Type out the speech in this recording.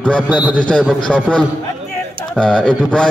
Drop দেওয়ার প্রচেষ্টা এবং সফল একটি পয়েন্ট।